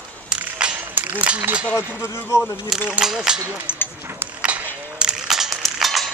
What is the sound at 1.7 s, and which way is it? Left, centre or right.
Speech, left.